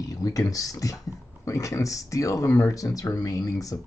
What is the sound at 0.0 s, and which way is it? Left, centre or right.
Speech, left.